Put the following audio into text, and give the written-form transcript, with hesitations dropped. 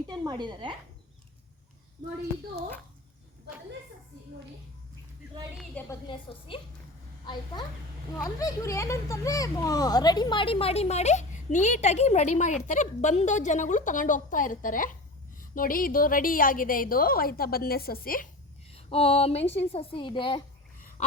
Maintain ಮಾಡಿದ್ದಾರೆ ನೋಡಿ. ಇದು ಬದನೆ ಸಸಿ ನೋಡಿ, ಇದು ರೆಡಿ ಇದೆ ಬದನೆ ಸಸಿ, ಆಯಿತಾ? ಅಂದರೆ ಇವ್ರು ಏನಂತಂದರೆ ರೆಡಿ ಮಾಡಿ ಮಾಡಿ ಮಾಡಿ ನೀಟಾಗಿ ರೆಡಿ ಮಾಡಿರ್ತಾರೆ. ಬಂದೋ ಜನಗಳು ತಗೊಂಡು ಹೋಗ್ತಾ ಇರ್ತಾರೆ. ನೋಡಿ, ಇದು ರೆಡಿ ಆಗಿದೆ ಇದು, ಆಯಿತಾ? ಬದನೆ ಸಸಿ, ಮೆಣಸಿನ ಸಸಿ ಇದೆ.